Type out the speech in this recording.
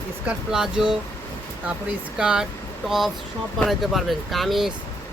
Skirt palazzo, তারপরে skirt, tops সব বানাইতে পারবেন, কামিজ।